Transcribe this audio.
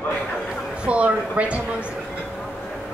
For Retamoso.